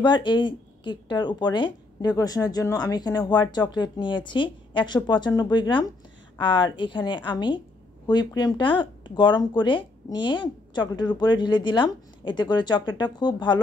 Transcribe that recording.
এবার এই কেকটার উপরে ডেকোরেশনের জন্য আমি এখানে হোয়াইট চকলেট নিয়েছি 195 গ্রাম। আর এখানে আমি হুইপ ক্রিমটা গরম করে নিয়ে চকলেটের উপরে ঢেলে দিলাম। এতে করে চকলেটটা খুব ভালো।